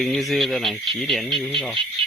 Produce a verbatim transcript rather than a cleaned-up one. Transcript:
ดึงซื่อๆตัวไหนขี้เดียนอยู่ที่เขา